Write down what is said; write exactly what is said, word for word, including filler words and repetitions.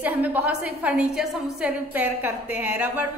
हमें बहुत से फर्नीचर हम उससे रिपेयर करते हैं। रबड़।